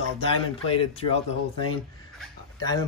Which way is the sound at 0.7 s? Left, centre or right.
Left.